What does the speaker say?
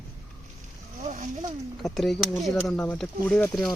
കത്രികയ്ക്ക് മൂർച്ചയില്ലാത്തതുകൊണ്ടാ, മറ്റേ കൂടിയ കത്രിക.